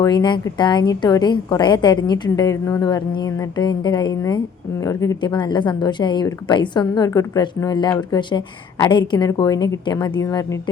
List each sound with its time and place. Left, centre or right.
0.0 s a woman's voice: centre